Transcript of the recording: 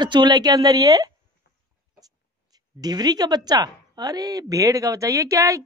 चूल्हे के अंदर ये ढिबरी का बच्चा, अरे भेड़ का बच्चा, ये क्या है?